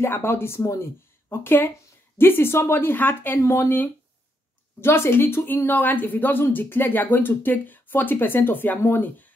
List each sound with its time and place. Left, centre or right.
0.0 s speech: left